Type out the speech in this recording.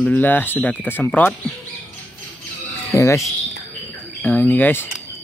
Alhamdulillah sudah kita semprot ya guys. Nah, ini guys.